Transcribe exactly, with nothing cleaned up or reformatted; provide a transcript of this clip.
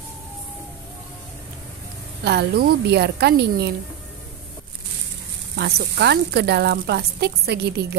Lalu biarkan dingin. Masukkan ke dalam plastik segitiga.